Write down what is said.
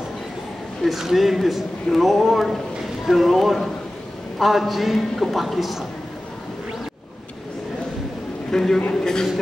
His name is the Lord Aji Kepakisan. Can you